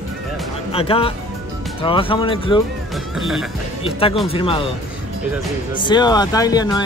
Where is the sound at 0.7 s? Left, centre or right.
Centre.